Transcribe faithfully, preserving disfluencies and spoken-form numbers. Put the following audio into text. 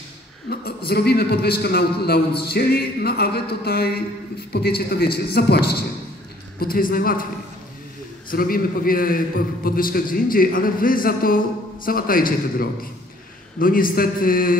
No, zrobimy podwyżkę dla nauczycieli, no a wy tutaj w powiecie to wiecie, zapłaćcie, bo to jest najłatwiej. Zrobimy powie, podwyżkę gdzie indziej, ale wy za to załatajcie te drogi. No niestety.